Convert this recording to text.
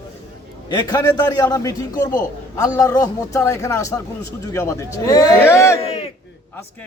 এখানে দাঁড়িয়ে আমরা মিটিং করব, আল্লাহর রহমত ছাড়া এখানে আসার কোনো সুযোগ আমাদের ছিল। আজকে।